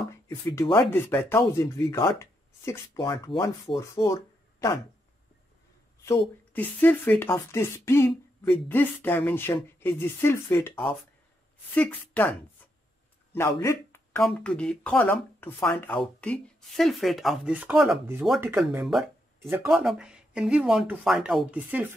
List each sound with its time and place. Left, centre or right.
0.1 s speech: centre
6.0 s speech: centre
11.7 s speech: centre
13.3 s a sound: centre
14.2 s speech: centre